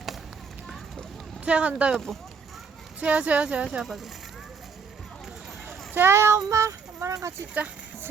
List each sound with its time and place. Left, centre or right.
1.5 s speech: centre
1.9 s speech: centre
3.0 s speech: centre
5.6 s a sound: right